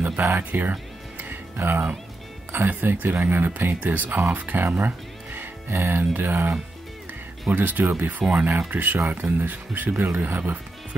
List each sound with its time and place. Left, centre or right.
0.4 s music: right
1.6 s speech: right
7.5 s speech: right